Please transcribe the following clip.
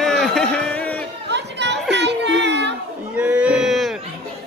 Yeah.